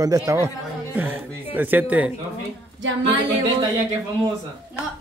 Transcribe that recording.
Contesta vos. Se siente. Llamale. Contesta ya que es famosa. No.